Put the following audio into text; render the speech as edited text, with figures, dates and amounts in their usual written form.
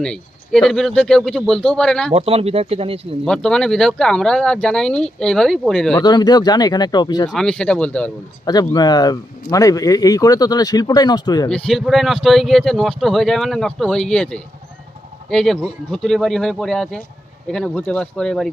নেই, এদের বিরুদ্ধে কেউ কিছু বলতেও পারে না। বর্তমান বিধায়ককে জানিয়েছিলেন? বর্তমানে বিধায়ককে আমরা আর জানাইনি, এইভাবেই পড়ে রয়েছে। বর্তমান বিধায়ক জানে এখানে একটা অফিস আছে? আমি সেটা বলতে পারবো না। আচ্ছা, মানে এই করে তো তাহলে শিল্পটাই নষ্ট হয়ে যাবে। যে শিল্পটাই নষ্ট হয়ে গিয়েছে, নষ্ট হয়ে যায় মানে নষ্ট হয়ে গিয়েছে। এই যে ভুতুড়ে বাড়ি হয়ে পড়ে আছে, এখানে ভূতে বাস করে বাড়ি।